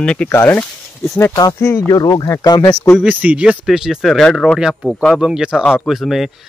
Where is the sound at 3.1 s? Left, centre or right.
Right.